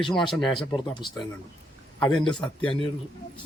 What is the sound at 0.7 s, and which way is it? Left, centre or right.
Speech, centre.